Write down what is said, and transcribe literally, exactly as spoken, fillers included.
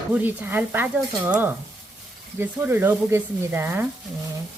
물이 잘 빠져서 이제 소를 넣어 보겠습니다. 예.